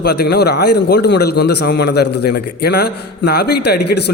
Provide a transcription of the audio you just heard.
பார்த்தீங்கன்னா ஒரு 1000 கோல்டு மெடலுக்கு வந்து சமமானதாக இருந்தது எனக்கு. ஏன்னா நான் அபிகிட்ட அடிக்கடி.